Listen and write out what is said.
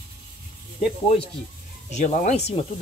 Depois que gelar lá em cima tudo.